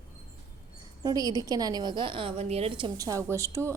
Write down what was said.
ನೋಡಿ, ಇದಕ್ಕೆ ನಾನಿವಾಗ ಒಂದು 2 ಚಮಚ ಆಗುವಷ್ಟು.